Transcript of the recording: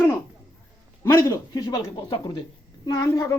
শোনো, মারি দিল শিশুপালকে চক্র দিয়ে। না আমি।